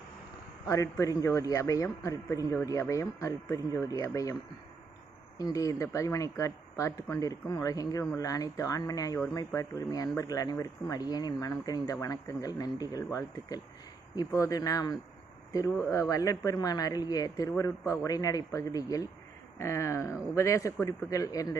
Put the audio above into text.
அருட்பெருஞ்சோதி அபயம், அருட்பெருஞ்சோதி அபயம், அருட்பெருஞ்சோதி அபயம். இன்று இந்த பதிவினை பார்த்து கொண்டிருக்கும் உலகெங்கிலும் உள்ள அனைத்து ஆண்மநாய ஒருமைப்பாட்டு உரிமை அன்பர்கள் அனைவருக்கும் அடியேனின் மனம் கனிந்த வணக்கங்கள், நன்றிகள், வாழ்த்துக்கள். இப்போது நாம் வள்ளற்பெருமான் அருளிய திருவருட்பா உரைநடை பகுதியில் உபதேச குறிப்புகள் என்ற